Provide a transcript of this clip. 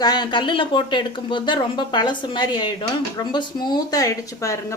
கல்லில் போட்டு எடுக்கும்போது தான் ரொம்ப பழசு மாதிரி ஆகிடும். ரொம்ப ஸ்மூத்தாக ஆயிடுச்சு பாருங்கள்.